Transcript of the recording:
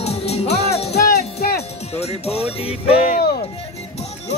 5, 6, 7. तोरे बॉडी पे।